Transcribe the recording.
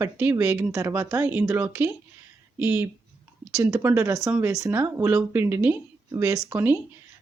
పట్టి వేగిన తర్వాత ఇందులోకి ఈ చింతపండు రసం వేసిన ఉలవ పిండిని వేసుకొని.